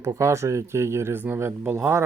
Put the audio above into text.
Покажу, який є різновид болгара.